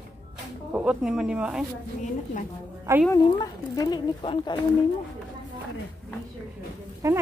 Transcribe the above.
Huot nimo ay. Init man. Ayo nima, dili ni kuan kayo nimo. Kana.